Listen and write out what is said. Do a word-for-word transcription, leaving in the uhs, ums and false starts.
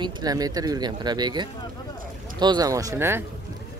Ming kilometr yurgan пробег i. Toza mashina.